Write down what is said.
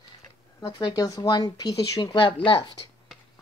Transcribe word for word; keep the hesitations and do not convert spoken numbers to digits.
Looks like there's one piece of shrink wrap left.